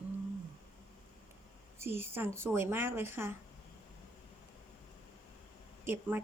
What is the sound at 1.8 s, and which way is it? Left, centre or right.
Speech, centre.